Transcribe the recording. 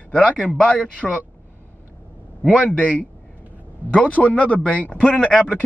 That I can buy a truck one day, go to another bank, put in an application.